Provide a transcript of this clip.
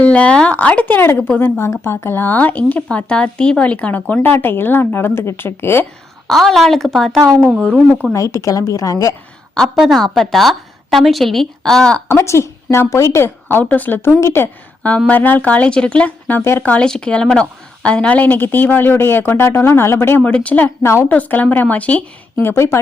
இல்லை அடுத்து என்ன நடக்க போகுதுன்னு வாங்க பார்க்கலாம். இங்கே பார்த்தா தீபாவளிக்கான கொண்டாட்டம் எல்லாம் நடந்துக்கிட்டு இருக்கு. ஆள் ஆளுக்கு பார்த்தா அவங்கவுங்க ரூமுக்கும் நைட்டு கிளம்பிடுறாங்க. அப்போ தான் அப்பத்தா தமிழ்ச்செல்வி, அம்மச்சி நான் போயிட்டு அவுட் ஹவுஸில் தூங்கிட்டு மறுநாள் காலேஜ் இருக்குல்ல, நான் பேர் காலேஜுக்கு கிளம்பணும். அதனால இன்னைக்கு தீபாவளியுடைய கொண்டாட்டம்லாம் நல்லபடியாக முடிஞ்சுல, நான் அவுட் ஹவுஸ் கிளம்புறேன் மாச்சி, இங்கே போய்.